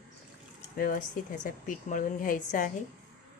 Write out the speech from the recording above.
व्यवस्थित ह्याचा पीठ मळून घ्यायचं आहे.